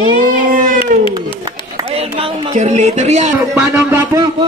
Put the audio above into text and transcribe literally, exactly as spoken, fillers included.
Cheerleader yan. Manong Gapo.